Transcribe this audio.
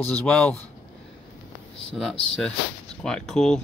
As well, so that's it's quite cool.